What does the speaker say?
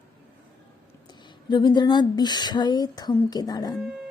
রবীন্দ্রনাথ বিস্ময়ে থমকে দাঁড়ান।